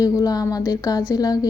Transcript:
যেগুলো আমাদের কাজে লাগে।